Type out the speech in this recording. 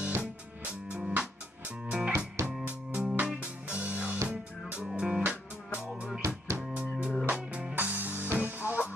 (no speech)